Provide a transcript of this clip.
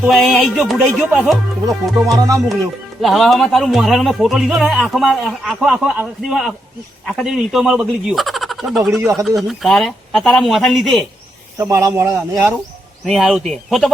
તું અહીં આવી ગયો, ગુડાઈ ગયો પાછો. તો બધો ફોટો મારો ના મોકલ્યો. એટલે હવા હવામાં તારું મોહરાનો મેં ફોટો લીધો ને, આખો આખો આખા દિવસ નીતો મારો બગડી ગયો. તો બગડી ગયો આખા દિવસ? તારે આ તારા મોથાને લીધે. તો મારા મોડા નહીં હારું. નહીં હારું તે ફોટો.